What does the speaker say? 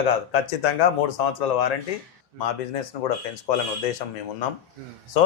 కాదు, ఖచ్చితంగా 3 సంవత్సరాల వారంటీ. మా బిజినెస్ను కూడా పెంచుకోవాలనే ఉద్దేశం మేము ఉన్నాం. సో.